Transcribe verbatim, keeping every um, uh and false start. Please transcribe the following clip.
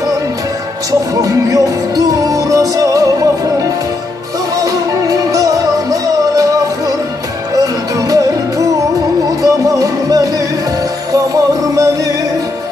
Çoxum yoxdur aza baxın, damarımda nalə axır, öldürər bu damar məni, damar məni.